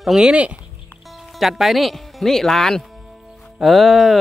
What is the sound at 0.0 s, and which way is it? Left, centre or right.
Speech, centre.